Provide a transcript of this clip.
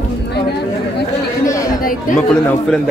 ഉമ്മ എപ്പോഴും നൗഫൽ എന്താ?